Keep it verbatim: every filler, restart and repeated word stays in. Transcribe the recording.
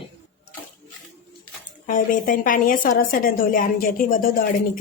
હવે બે ત્રણ પાણીએ સરસ એને ધોઈ લેવાનું, જેથી બધો દળ નીકળે.